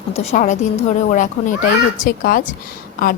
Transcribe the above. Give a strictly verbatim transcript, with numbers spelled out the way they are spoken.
তো সারাদিন ধরে ওর এখন এটাই হচ্ছে কাজ। আর।